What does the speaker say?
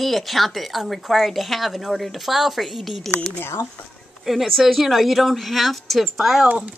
Account that I'm required to have in order to file for EDD now. And it says, you know, you don't have to file.